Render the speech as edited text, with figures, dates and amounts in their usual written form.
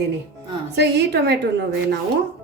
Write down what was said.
So ಈ ಟೊಮೆಟೊನೂ ನಾವು.